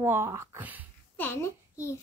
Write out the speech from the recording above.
Walk. Then he